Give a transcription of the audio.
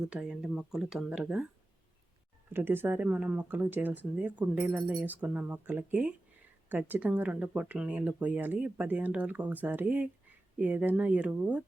పెరుగుతాయండి మొక్కలు తొందరగా. ప్రతిసారి మనం మొక్కలు చేయాల్సింది కుండీలలో వేసుకున్న మొక్కలకి ఖచ్చితంగా 2 పూటలు నీళ్ళు పోయాలి. 15 రోజులకు ఒకసారి ఏదైనా ఎరువు.